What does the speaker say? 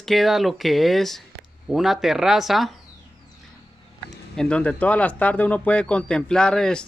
Queda lo que es una terraza en donde todas las tardes uno puede contemplar.